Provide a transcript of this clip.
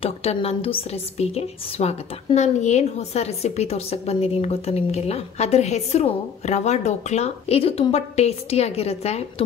Doctor ನಂದೂಸ್ ರೆಸಿಪಿಗೆ ಸ್ವಾಗತ. ನಾನು ಏನು ಹೊಸ ರೆಸಿಪಿ ತೋರ್ಸಕ್ ಬಂದಿದ್ದೀನಿ ಗೊತ್ತಾ ನಿಮಗೆಲ್ಲ? ಅದ್ರ ಹೆಸರು ರವಾ ಡೋಕ್ಲಾ. ಇದು ತುಂಬಾ ಟೇಸ್ಟಿಯಾಗಿರುತ್ತೆ.